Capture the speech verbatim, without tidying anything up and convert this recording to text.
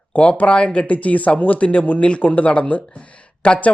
കോപ്രായം കെട്ടിച്ച് ഈ സമൂഹത്തിന്റെ മുന്നിൽ കൊണ്ട് നടന്ന് കച്ച.